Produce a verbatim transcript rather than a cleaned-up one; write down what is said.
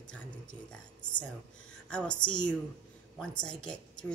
Time to do that. So I will see you once I get through.